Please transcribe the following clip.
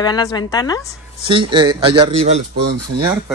Vean las ventanas? Sí, allá arriba les puedo enseñar.